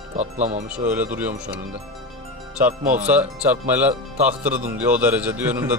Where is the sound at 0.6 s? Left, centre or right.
Centre.